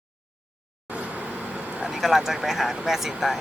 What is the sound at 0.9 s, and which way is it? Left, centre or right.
Vehicle, right.